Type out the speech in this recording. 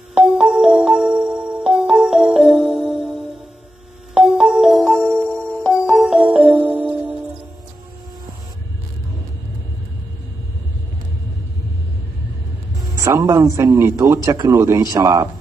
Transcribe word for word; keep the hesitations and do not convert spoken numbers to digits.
さんばん線に到着の電車は。